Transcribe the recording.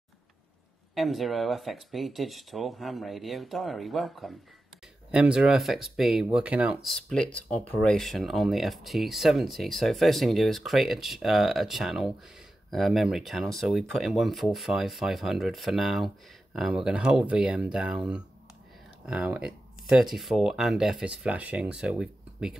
M0FXB Digital Ham Radio Diary, welcome. M0FXB working out split operation on the FT70. So first thing you do is create a channel, a memory channel. So we put in 145 500 for now, and we're going to hold VM down. 34 and F is flashing, so we can